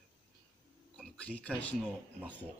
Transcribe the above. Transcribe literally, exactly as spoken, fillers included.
この繰り返しの魔法。